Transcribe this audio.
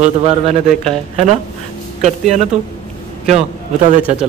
बहुत बार मैंने देखा है, है ना? करती है ना तू? क्यों बता दे। अच्छा चल।